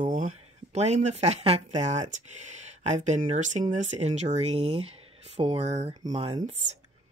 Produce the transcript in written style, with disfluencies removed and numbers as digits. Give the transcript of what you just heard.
Blame the fact that I've been nursing this injury for months.